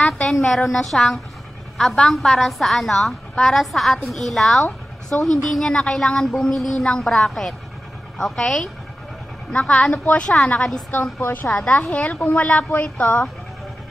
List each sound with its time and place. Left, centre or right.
0.3 s a woman's voice: centre
10.9 s a woman's voice: left
11.4 s speech: centre